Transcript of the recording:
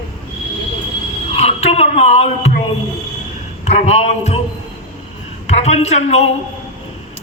October మహావిప్లవం ప్రభావంతో ప్రపంచంలో.